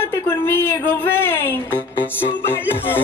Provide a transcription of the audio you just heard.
Conmigo, vem!